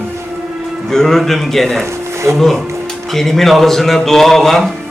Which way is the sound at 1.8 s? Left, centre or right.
Right.